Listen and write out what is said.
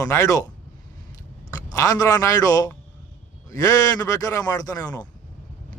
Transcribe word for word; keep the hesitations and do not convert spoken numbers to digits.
ನಾಯ್ಡು, ಆಂಧ್ರ ನಾಯ್ಡು ಏನು ಬೇಕಾದ್ರೆ ಮಾಡ್ತಾನೆ ಇವನು.